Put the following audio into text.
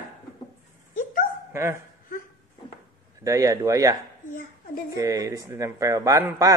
Itu. Hah. Ada ya, dua ya. Iya, ada. Oke, ini nempel ban 4.